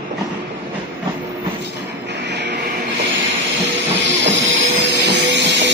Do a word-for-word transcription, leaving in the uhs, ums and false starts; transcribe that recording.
(no speech)